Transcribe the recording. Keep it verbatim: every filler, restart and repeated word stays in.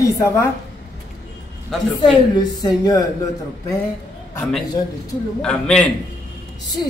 Ça va? Tu sais, Notre Père. Le Seigneur, notre Père, a Amen. Besoin de tout le monde. Amen. Si.